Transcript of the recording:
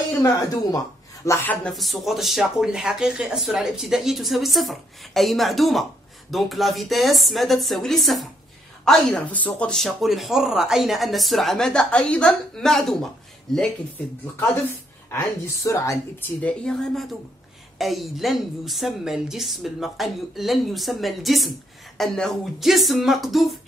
معدومة. لاحظنا في السقوط الشاقولي الحقيقي السرعة الابتدائية تساوي صفر، أي معدومة، donc la vitesse ماذا تساوي لي؟ صفر. أيضا في السقوط الشاقولي الحر رأينا أن السرعة ماذا؟ أيضا معدومة، لكن في القذف عندي السرعة الابتدائية غير معدومة، أي لن يسمى الجسم أنه جسم مقذوف.